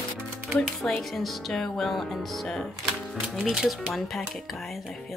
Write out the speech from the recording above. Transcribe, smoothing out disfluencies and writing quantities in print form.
Put flakes and stir well and serve. Maybe just one packet, guys. I feel